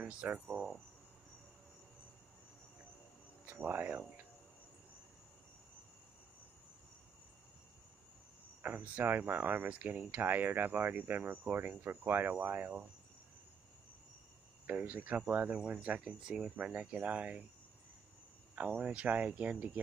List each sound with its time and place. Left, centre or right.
0.0 s speech: centre
3.4 s speech: right
8.6 s speech: right
14.7 s speech: right
18.5 s speech: right